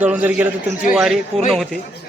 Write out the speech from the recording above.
जळून जर गेलं तर तुमची वारी पूर्ण होते.